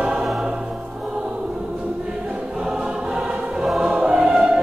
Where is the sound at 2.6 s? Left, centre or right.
Centre.